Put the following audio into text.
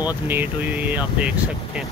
बहुत नीट हुई हुई है, आप देख सकते हैं।